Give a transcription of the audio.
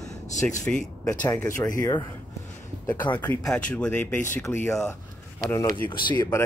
6 feet. The tank is right here. The concrete patches where they basically, I don't know if you can see it, but I